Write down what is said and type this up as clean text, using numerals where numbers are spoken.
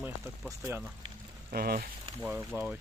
Ми так постійно плавать.